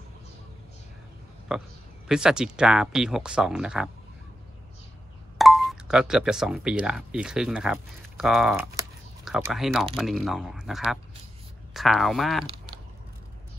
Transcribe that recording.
พฤศจิกาปี 62 นะครับ ก็เกือบจะ 2 ปีละปีครึ่งนะครับ ก็ เขาก็ให้หน่อมา1หน่อนะครับ ขาวมาก